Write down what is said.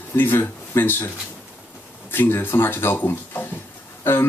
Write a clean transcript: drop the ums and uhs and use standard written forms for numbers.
Lieve mensen, vrienden, van harte welkom.